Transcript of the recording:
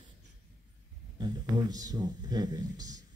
And also parents.